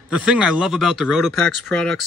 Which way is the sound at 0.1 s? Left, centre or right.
Centre.